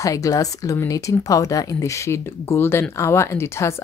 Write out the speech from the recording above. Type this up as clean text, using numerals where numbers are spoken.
Hyglass Illuminating Powder in the shade Golden Hour, and it has